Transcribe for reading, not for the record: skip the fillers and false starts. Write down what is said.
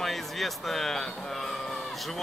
Известное животное.